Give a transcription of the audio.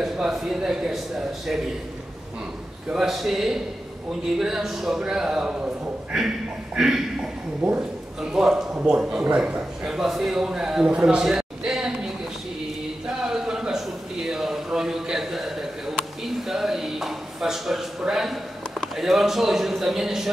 Es va fer d'aquesta sèrie, que va ser un llibre sobre el Bor? El Bor. El Bor, correcte. Que va fer una noia i que si tal, i bueno, va sortir el rotllo aquest de que un pinta i fas coses por ahí. Llavors l'Ajuntament això.